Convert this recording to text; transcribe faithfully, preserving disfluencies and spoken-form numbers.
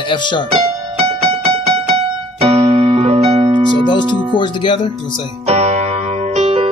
F sharp. So those two chords together, you'll say.